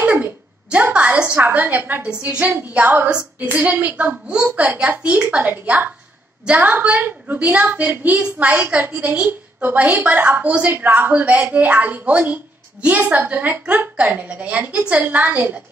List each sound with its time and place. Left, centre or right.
0.0 s a sound: right
1.3 s a woman's voice: right
3.1 s a woman's voice: centre
3.4 s a woman's voice: right
4.3 s a woman's voice: centre